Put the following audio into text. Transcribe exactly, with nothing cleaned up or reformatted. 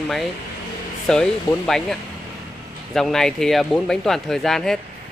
Máy xới bốn bánh ạ. Dòng này thì bốn bánh toàn thời gian hết.